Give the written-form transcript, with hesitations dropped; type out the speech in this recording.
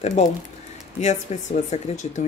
É bom. E as pessoas acreditam.